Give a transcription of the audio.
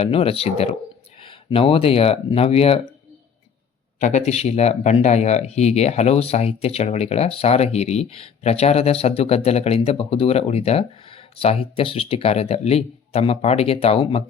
ರಚಿಸಿದ್ದರು. ನವೋದಯ, ನವ್ಯ, ಪ್ರಗತಿಶೀಲ, ಬಂಡಾಯ ಹೀಗೆ ಹಲವು ಸಾಹಿತ್ಯ ಚಳವಳಿಗಳ ಸಾರ ಹೀರಿ, ಪ್ರಚಾರದ ಸದ್ದುಗದ್ದಲಗಳಿಂದ ಬಹುದೂರ ಉಳಿದ ಸಾಹಿತ್ಯ ಸೃಷ್ಟಿಕಾರ್ಯದಲ್ಲಿ ತಮ್ಮ ಪಾಡಿಗೆ ತಾವು.